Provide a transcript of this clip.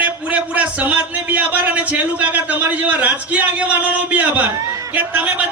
પૂરેપૂરા સમાજને બી આભાર અને છેલ્લું કાકા, તમારી જેવા રાજકીય આગેવાનોનો બી આભાર કે તમે બધા.